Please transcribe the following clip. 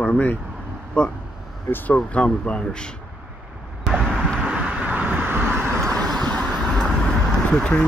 For me, but it's still common virus. The train.